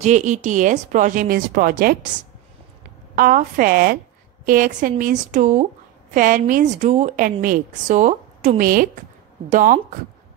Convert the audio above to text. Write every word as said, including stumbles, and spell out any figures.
J E T S, projet means projects. À faire, A X N means to, faire means do and make. So to make. Donc.